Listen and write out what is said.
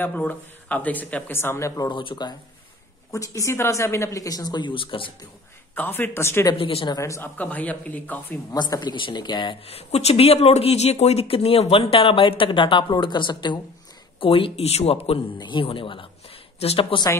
Upload, आप देख सकते हैं आपके सामने अपलोड हो चुका है। कुछ इसी तरह से आप इन एप्लीकेशंस को यूज कर सकते हो। काफी ट्रस्टेड एप्लीकेशन है फ्रेंड्स, आपका भाई आपके लिए काफी मस्त एप्लीकेशन लेके आया है। कुछ भी अपलोड कीजिए, कोई दिक्कत नहीं है। 1 टेराबाइट तक डाटा अपलोड कर सकते हो, कोई इशू आपको नहीं होने वाला। जस्ट आपको साइन